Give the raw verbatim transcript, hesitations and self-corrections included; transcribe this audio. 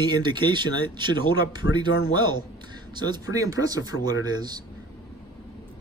Indication, it should hold up pretty darn well. So it's pretty impressive for what it is.